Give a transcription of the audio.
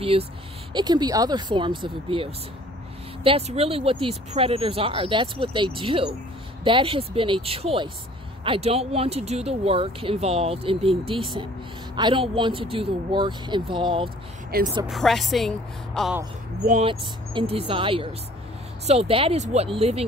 Abuse. It can be other forms of abuse. That's really what these predators are. That's what they do. That has been a choice. I don't want to do the work involved in being decent. I don't want to do the work involved in suppressing wants and desires. So that is what living